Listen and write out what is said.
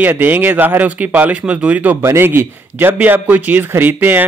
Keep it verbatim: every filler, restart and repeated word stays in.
या देंगे, ज़ाहिर है उसकी पॉलिश मजदूरी तो बनेगी। जब भी आप कोई चीज़ ख़रीदते हैं।